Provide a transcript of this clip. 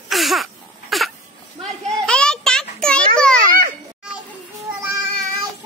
અરે.